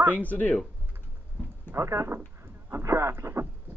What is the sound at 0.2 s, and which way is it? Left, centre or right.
Speech, left.